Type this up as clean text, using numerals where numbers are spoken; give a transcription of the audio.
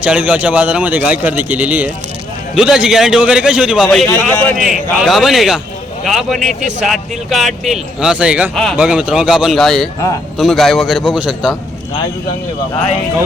चाळीसगावच्या बाजारामध्ये गाय खरेदी केलेली आहे. दुधाची गॅरंटी वगैरे कशी होती बाबा इथे? गाभण आहे का? गाभण आहे ती, 7 दिल का 8 दिल. असं आहे का? हा. बघा मित्रांनो, गाभण गाय आहे. तुम्ही गाय वगैरे बघू शकता. गाय.